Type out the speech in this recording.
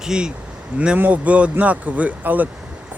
Який немов би однаковий, але.